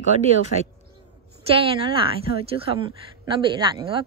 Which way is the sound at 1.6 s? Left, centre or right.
Centre.